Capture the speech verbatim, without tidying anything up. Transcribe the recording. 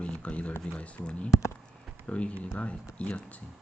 이 넓이가 에스 원이 여기 길이가 이였지.